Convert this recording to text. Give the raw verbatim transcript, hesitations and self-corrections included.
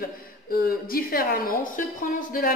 euh, différemment, se prononcent de la